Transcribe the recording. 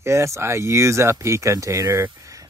Yes, I use a pee container.